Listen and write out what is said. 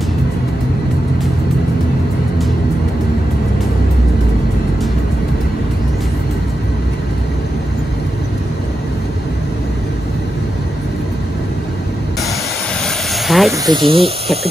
はい、無事に着